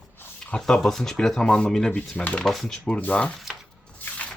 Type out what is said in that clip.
Hatta basınç bile tam anlamıyla bitmedi. Basınç burada.